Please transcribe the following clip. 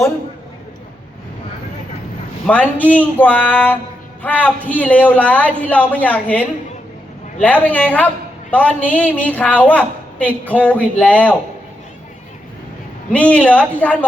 น มันยิ่งกว่าภาพที่เลวร้ายที่เราไม่อยากเห็น แล้วเป็นไงครับ ตอนนี้มีข่าวว่าติดโควิดแล้ว นี่เหรอที่ท่าน